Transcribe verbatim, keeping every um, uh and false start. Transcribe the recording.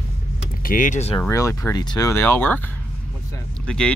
Gauges are really pretty too. They all work? What's that? The gauge.